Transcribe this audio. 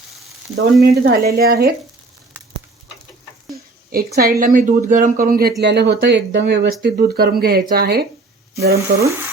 2 minute झालेले आहेत. एक साईडला मी दूध गरम करून घेतलेलं होतं. एकदम व्यवस्थित दूध करून घ्यायचं आहे गरम करून.